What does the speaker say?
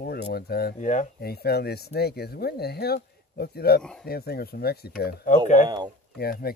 Florida one time. Yeah. And he found this snake. I said, what in the hell? Looked it up. Damn thing was from Mexico. Okay. Oh, wow. Yeah,